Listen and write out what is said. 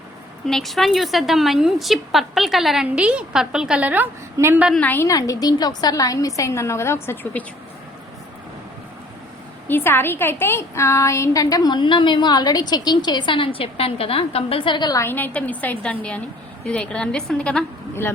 Next one చూసేద్దాం. మంచి purple colour అండి. Purple colour number 9 అండి. దీంట్లో ఒకసారి లైన్ మిస్ అయింది అన్నావు కదా, ఒకసారి చూపించు. ఈ శారీకి అయితే ఏంటంటే మొన్న మేము ఆల్రెడీ చెకింగ్ చేశానని చెప్పాను కదా, కంపల్సరీగా లైన్ అయితే మిస్ అయిద్దండి అని. ఇది ఇక్కడ కనిపిస్తుంది కదా, ఇలా.